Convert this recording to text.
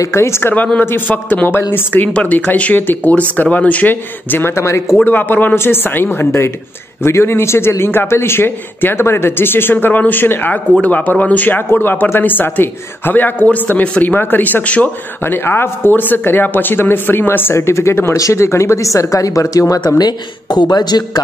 કંઈ જ કરવાનું નથી, ફક્ત મોબાઈલની સ્ક્રીન પર દેખાય છે તે કોર્સ કરવાનો છે, જેમાં તમારે કોડ વાપરવાનો છે સાઈમ 100. વિડીયોની નીચે જે લિંક આપેલી છે ત્યાં તમારે રજિસ્ટ્રેશન કરવાનું છે અને આ કોડ વાપરવાનું છે. આ કોડ વાપરતાની સાથે હવે આ કોર્સ તમે ફ્રીમાં કરી શકશો અને આ કોર્સ કર્યા પછી તમને ફ્રીમાં સર્ટિફિકેટ મળશે, જે ઘણી બધી સરકારી ભરતીઓમાં તમને ખૂબ જ